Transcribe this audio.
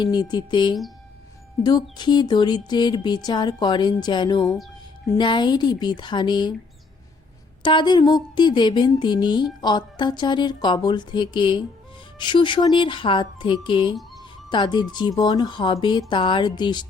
নীতিতে। দুঃখী দরিদ্রের বিচার করেন যেন ন্যায়েরই বিধানে। তাদের মুক্তি দেবেন তিনি অত্যাচারের কবল থেকে, শোষণের হাত থেকে। তাদের জীবন হবে তার দৃষ্টি।